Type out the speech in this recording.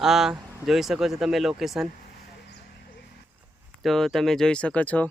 આ જોઈ શકો છો તમે લોકેશન, તો તમે જોઈ શકો છો.